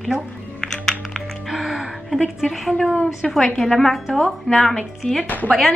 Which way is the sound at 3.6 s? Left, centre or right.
Centre.